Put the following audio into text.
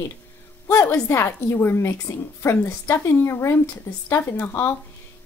What was that you were mixing from the stuff in your room to the stuff in the hall?